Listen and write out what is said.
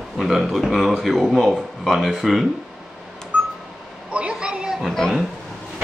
Und dann drückt man nur noch hier oben auf Wanne füllen. Und dann